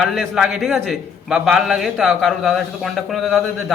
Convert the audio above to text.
বারলেস লাগে, ঠিক আছে, বা বার লাগে, তা কারোর দাদার সাথে কন্ট্যাক্ট করে দাদা।